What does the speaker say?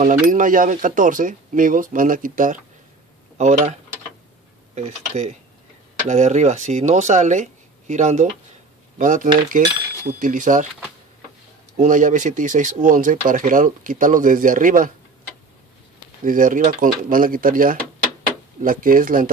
Con la misma llave 14, amigos, van a quitar ahora la de arriba. Si no sale girando, van a tener que utilizar una llave 7 y 6 u 11 para girar, quitarlos desde arriba. Desde arriba van a quitar ya la que es la entrada.